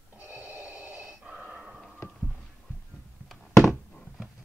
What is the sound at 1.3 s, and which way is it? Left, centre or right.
Breathing, right.